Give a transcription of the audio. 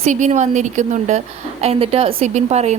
സിബിൻ വന്നിരിക്കുന്നുണ്ട്. എന്നിട്ട് സിബിൻ പറയുന്നു.